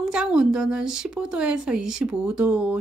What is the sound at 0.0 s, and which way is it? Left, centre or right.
Speech, centre.